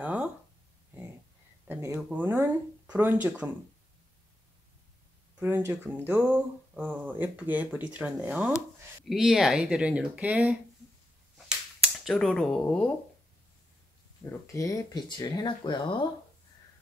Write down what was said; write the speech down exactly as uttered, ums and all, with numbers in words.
예. 그 다음에 요거는 브론즈 금. 브론즈 금도 어, 예쁘게 물이 들었네요. 위에 아이들은 이렇게 쪼로록 이렇게 배치를 해놨고요.